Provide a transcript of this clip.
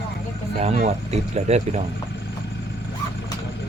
สามงวดติดแล้วเด้อพี่น้อง